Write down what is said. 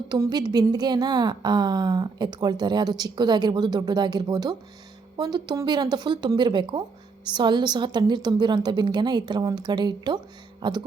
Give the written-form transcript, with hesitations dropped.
ತುಂಬಿದ ಬಿಂದಿಗೆನ ಎತ್ಕೊಳ್ತಾರೆ. ಅದು ಚಿಕ್ಕದಾಗಿರ್ಬೋದು, ದೊಡ್ಡದಾಗಿರ್ಬೋದು, ಒಂದು ತುಂಬಿರೋಂಥ, ಫುಲ್ ತುಂಬಿರಬೇಕು. ಸೊ ಅಲ್ಲೂ ಸಹ ತಣ್ಣೀರು ತುಂಬಿರೋಂಥ ಬಿಂದಿಗೆನ ಈ ಥರ ಒಂದು ಕಡೆ ಇಟ್ಟು ಅದಕ್ಕೂ.